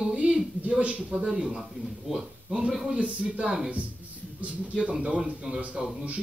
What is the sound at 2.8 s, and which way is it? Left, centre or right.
Speech, right.